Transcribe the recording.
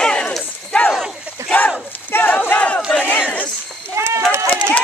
Go, go, go, go, bananas!